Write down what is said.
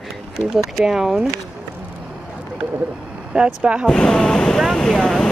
If we look down, that's about how far off the ground we are.